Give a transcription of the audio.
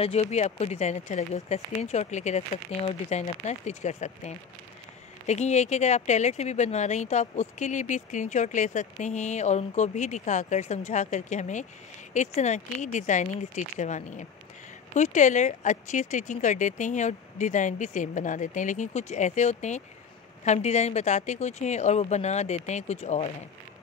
जो भी आपको डिज़ाइन अच्छा लगे उसका स्क्रीनशॉट लेके रख सकते हैं और डिज़ाइन अपना स्टिच कर सकते हैं। लेकिन ये कि अगर आप टेलर से भी बनवा रही हैं तो आप उसके लिए भी स्क्रीनशॉट ले सकते हैं और उनको भी दिखाकर समझा करके हमें इस तरह की डिज़ाइनिंग स्टिच करवानी है। कुछ टेलर अच्छी स्टिचिंग कर देते हैं और डिज़ाइन भी सेम बना देते हैं, लेकिन कुछ ऐसे होते हैं हम डिज़ाइन बताते कुछ हैं और वो बना देते हैं कुछ और हैं।